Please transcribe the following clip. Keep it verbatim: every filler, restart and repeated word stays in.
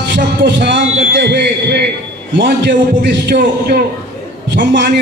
सबको सलाम करते हुए মঞ্চে উপবিষ্ট সম্মানীয়।